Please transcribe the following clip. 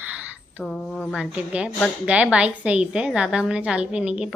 तो मार्केट गए बाइक से ही थे, ज़्यादा हमने चाल भी नहीं की।